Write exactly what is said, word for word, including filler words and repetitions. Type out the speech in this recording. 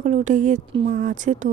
উঠে গিয়ে মা আছে তো।